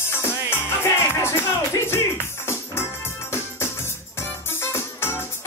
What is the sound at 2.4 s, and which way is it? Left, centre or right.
Music, left.